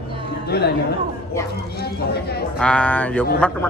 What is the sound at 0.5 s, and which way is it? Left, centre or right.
Speech, left.